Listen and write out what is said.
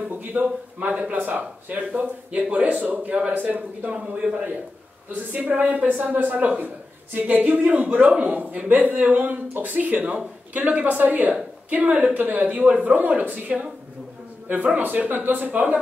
Un poquito más desplazado, ¿cierto? Y es por eso que va a aparecer un poquito más movido para allá. Entonces siempre vayan pensando esa lógica. Si es que aquí hubiera un bromo en vez de un oxígeno, ¿qué es lo que pasaría? ¿Qué es más electronegativo, el bromo o el oxígeno? El bromo, ¿cierto? Entonces, ¿para dónde